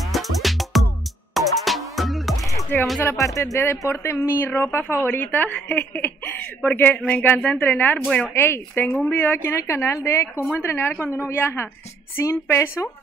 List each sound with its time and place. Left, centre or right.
0.1 s music: centre
2.7 s a woman's voice: left
3.2 s a woman's voice: left
8.8 s a woman's voice: centre
9.2 s a woman's voice: left